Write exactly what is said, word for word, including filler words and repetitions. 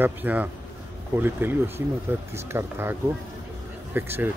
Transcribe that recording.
Κάποια πολυτελή οχήματα της Καρτάγκο, εξαιρετικά.